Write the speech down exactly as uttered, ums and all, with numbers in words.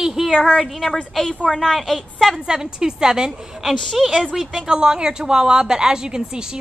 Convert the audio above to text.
Here, her I D number is eight four nine eight seven seven two seven, and she is, we think, a long hair Chihuahua, but as you can see, she